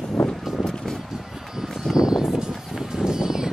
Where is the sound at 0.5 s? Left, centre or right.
Centre.